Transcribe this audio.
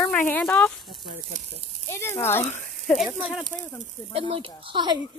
Turn my hand off? That's why the clips. It didn't Oh. You have to kind of play with them because they burn out And look, fast. hi.